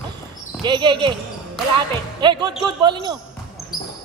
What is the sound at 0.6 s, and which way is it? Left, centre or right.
Speech, centre.